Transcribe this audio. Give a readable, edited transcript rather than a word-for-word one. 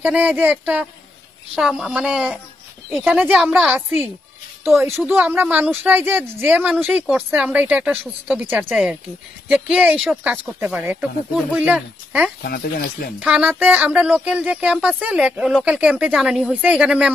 এখানে যে একটা মানে এখানে যে আমরা আছি, তো শুধু আমরা মানুষরাই যে মানুষই করছে, আমরা এটা একটা সুস্থ বিচার চাই আর কি, যে কে এইসব কাজ করতে পারে। একটা কুকুর বইলা। হ্যাঁ, থানাতে জানাইছিলেন? থানাতে আমরা লোকাল যে ক্যাম্প আছে, লোকাল ক্যাম্পে জানানি হয়েছে। এখানে।